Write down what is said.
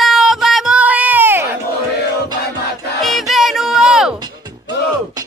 Ou vai morrer! Vai morrer ou vai matar! E vem no O!